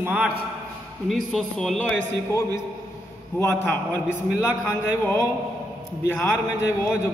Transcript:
मार्च 1916 ईस्वी को हुआ था। और बिस्मिल्लाह खान जो है वो बिहार में जो है वो जो।